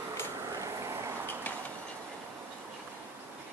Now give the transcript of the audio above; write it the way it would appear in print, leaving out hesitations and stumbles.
(no speech)